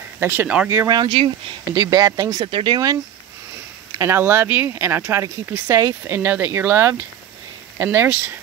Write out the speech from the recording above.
They shouldn't argue around you and do bad things that they're doing. And I love you, and I try to keep you safe and know that you're loved. And there's